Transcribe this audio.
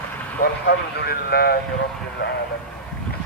Walhamdulillahi rabbil alamin.